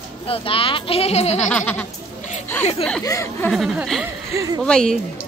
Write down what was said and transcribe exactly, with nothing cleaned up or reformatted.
Oh, that. Bye.